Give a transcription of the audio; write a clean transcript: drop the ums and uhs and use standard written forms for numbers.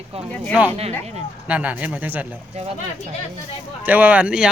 เนาะ นั่นๆ เห็นบ่จังซั่นแล้ว แต่ว่าอันอีหยัง